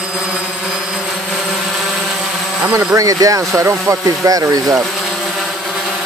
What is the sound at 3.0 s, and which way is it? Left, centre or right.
Speech, right.